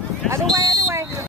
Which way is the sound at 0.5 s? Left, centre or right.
Right.